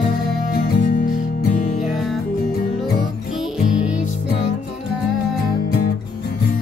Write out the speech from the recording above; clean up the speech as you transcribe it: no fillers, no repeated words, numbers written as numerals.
Biar ku lukis sejenak.